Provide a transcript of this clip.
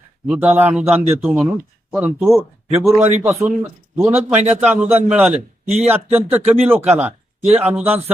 दुधाला अनुदान देतो म्हणून, परंतु फेब्रुवारीपासून 2च महिन्याचं अनुदान मिळालं, ती अत्यंत कमी लोकाला ते अनुदान.